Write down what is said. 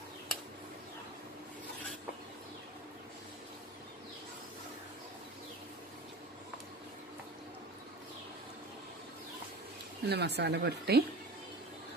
ഒന്ന് മസാല പുരട്ടി.